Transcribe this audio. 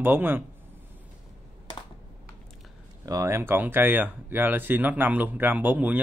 4 không. Rồi em còn cây Galaxy Note 5 luôn, RAM 4 bộ nhớ.